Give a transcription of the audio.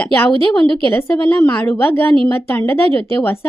ಯಾವುದೇ ಒಂದು ಕೆಲಸವನ್ನ ಮಾಡುವಾಗ ನಿಮ್ಮ ತಂಡದ ಜೊತೆ ಹೊಸ.